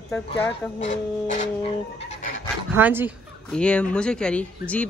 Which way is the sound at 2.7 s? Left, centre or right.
Centre.